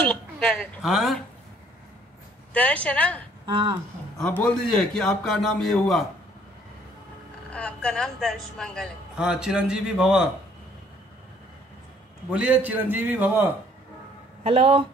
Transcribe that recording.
हाँ दर्श है ना? हाँ हाँ, बोल दीजिए कि आपका नाम ये हुआ। आपका नाम दर्श मंगल है। हाँ, चिरंजीवी भव बोलिए, चिरंजीवी भव। हेलो।